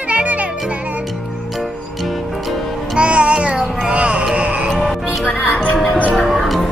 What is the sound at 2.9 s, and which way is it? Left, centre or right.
Music, right.